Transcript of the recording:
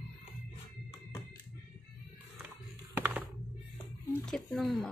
Ang cute ng